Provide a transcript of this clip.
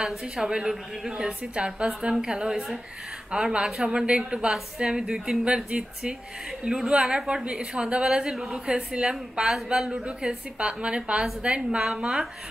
আনছি, সবাই লুডো টুডু খেলছি, 4-5 দিন খেলা হয়েছে। আমার মান সম্মানটা একটু বাঁচছে, আমি 2-3 বার জিতছি। লুডো আনার পর সন্ধ্যাবেলা যে লুডো খেলছিলাম, 5 বার লুডো খেলছি, মানে 5 দিন মামা।